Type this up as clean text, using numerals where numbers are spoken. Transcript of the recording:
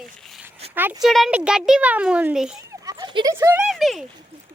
అటు చూడండి, గడ్డి వాము ఉంది. ఇటు చూడండి.